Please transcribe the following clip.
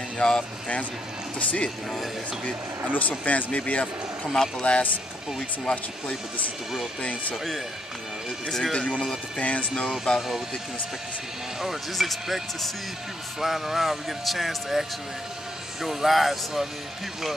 Y'all, the fans to see it. You know, I know some fans maybe have come out the last couple of weeks and watched you play, but this is the real thing. So, oh, yeah. You know, is there anything you want to let the fans know about what they can expect to see tomorrow? Oh, just expect to see people flying around. We get a chance to actually go live. So, I mean, people